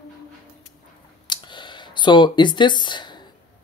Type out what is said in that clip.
So is this